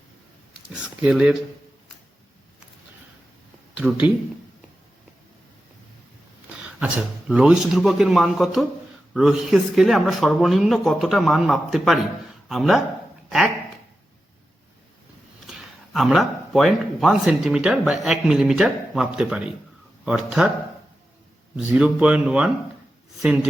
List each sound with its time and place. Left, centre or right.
0.7 s speech: centre
3.8 s speech: centre
6.6 s speech: centre
15.4 s speech: centre
21.5 s speech: centre